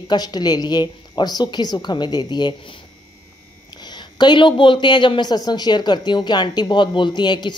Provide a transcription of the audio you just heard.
कष्ट ले लिए और सुख ही सुख हमें दे दिए। कई लोग बोलते हैं जब मैं सत्संग शेयर करती हूँ कि आंटी बहुत बोलती हैं कि।